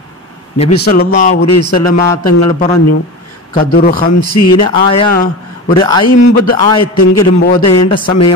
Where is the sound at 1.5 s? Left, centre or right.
Left.